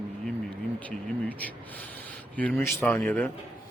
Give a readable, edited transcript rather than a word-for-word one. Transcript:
21, 22, 23, 23 saniyede.